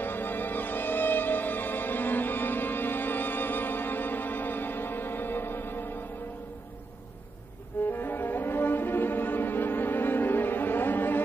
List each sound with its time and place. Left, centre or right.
0.0 s music: left
7.8 s music: left